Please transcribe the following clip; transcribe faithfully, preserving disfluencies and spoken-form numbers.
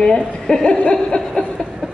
है।